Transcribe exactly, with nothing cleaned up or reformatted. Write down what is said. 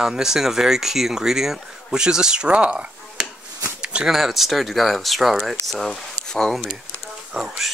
I'm missing a very key ingredient, which is a straw. If you're gonna have it stirred, you gotta have a straw, right? So, follow me. Oh,